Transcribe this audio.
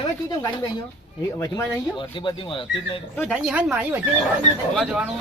હવે તું કેમ ગાડી બેસ્યો? એ વચમાં નહીં ગયો? વર્ધી બધી હતી જ નહીં. તો ધની હાન મારી વચ્ચે નહીં જવાનું. જોવા જવાનું.